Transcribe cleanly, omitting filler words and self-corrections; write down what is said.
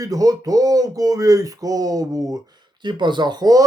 Підготовку військову. Типа заходь.